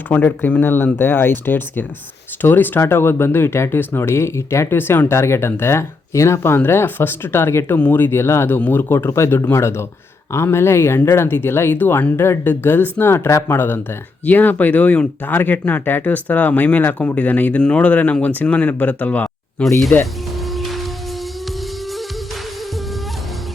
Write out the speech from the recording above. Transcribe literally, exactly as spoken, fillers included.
Wanted criminal ಅಂತೆ ಐದು ಸ್ಟೇಟ್ಸ್ಗೆ. Story start ಆಗೋದು ಬಂದು ಈ ಟ್ಯಾಟೂಸ್ ನೋಡಿ. ಈ ಟ್ಯಾಟೂಸೇ ಅವ್ನ ಟಾರ್ಗೆಟ್ ಅಂತೆ. ಏನಪ್ಪ ಅಂದರೆ, ಫಸ್ಟ್ ಟಾರ್ಗೆಟು ಮೂರು ಇದೆಯಲ್ಲ, ಅದು ಮೂರು ಕೋಟಿ ರೂಪಾಯಿ ದುಡ್ಡು ಮಾಡೋದು. ಆಮೇಲೆ ಈ ಹಂಡ್ರೆಡ್ ಅಂತ ಇದೆಯಲ್ಲ, ಇದು ಹಂಡ್ರೆಡ್ ಗರ್ಲ್ಸ್ನ ಟ್ರ್ಯಾಪ್ ಮಾಡೋದಂತೆ. ಏನಪ್ಪ ಇದು, ಇವ್ನು ಟಾರ್ಗೆಟ್ನ ಟ್ಯಾಟೂಸ್ ಥರ ಮೈ ಮೇಲೆ ಹಾಕೊಂಡ್ಬಿಟ್ಟಿದ್ದಾನೆ. ಇದನ್ನ ನೋಡಿದ್ರೆ ನಮ್ಗೊಂದು ಸಿನಿಮಾ ನೆನಪು ಬರುತ್ತಲ್ವಾ? ನೋಡಿ, ಇದೆ.